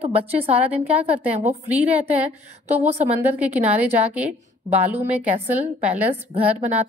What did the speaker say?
तो बच्चे सारा दिन क्या करते हैं, वो फ्री रहते हैं, तो वो समंदर के किनारे जाके बालू में कैसल, पैलेस, घर बनाते।